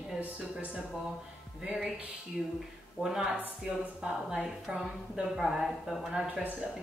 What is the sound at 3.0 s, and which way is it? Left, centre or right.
A woman's voice, centre.